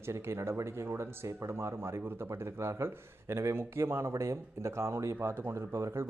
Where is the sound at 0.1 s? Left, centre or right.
Right.